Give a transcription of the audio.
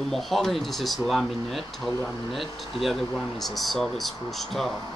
Mahogany, this is laminate, whole laminate. The other one is a solid spruce top.